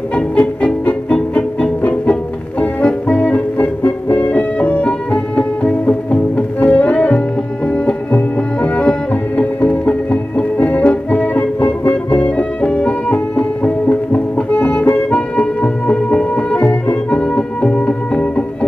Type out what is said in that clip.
(no speech)